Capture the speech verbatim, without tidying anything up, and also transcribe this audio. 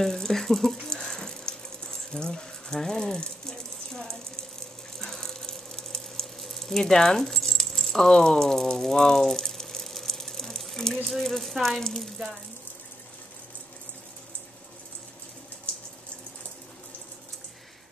So funny. Let's try. You done? Oh, whoa. That's usually the sign he's done.